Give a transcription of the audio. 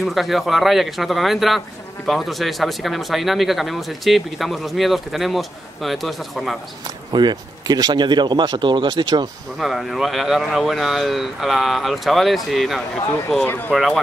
Casi debajo de la raya, que es una tocan entra, y para nosotros es a ver si cambiamos la dinámica, cambiamos el chip y quitamos los miedos que tenemos durante todas estas jornadas. Muy bien. ¿Quieres añadir algo más a todo lo que has dicho? Pues nada, dar enhorabuena a los chavales y nada, el club por el aguante.